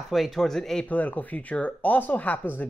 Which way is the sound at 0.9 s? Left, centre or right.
Left.